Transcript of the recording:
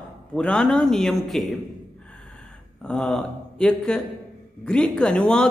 पुराना नियम के एक ग्रीक अनुवाद।